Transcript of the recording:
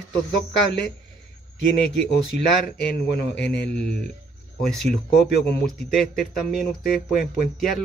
Estos dos cables tiene que oscilar en, bueno, en el osciloscopio con multitester también ustedes pueden puentearlo.